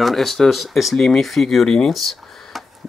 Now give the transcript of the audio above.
Estos Slimmy Figurines.